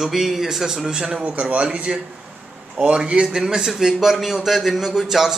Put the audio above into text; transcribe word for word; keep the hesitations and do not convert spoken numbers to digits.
जो भी इसका सोल्यूशन है वो करवा लीजिए। और ये दिन में सिर्फ एक बार नहीं होता है, दिन में कोई चार से।